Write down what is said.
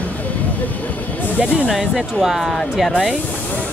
Jadili na wenzetu wa TRA.